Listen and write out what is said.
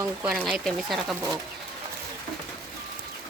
Ang kuha ng item, isa ra ka buok.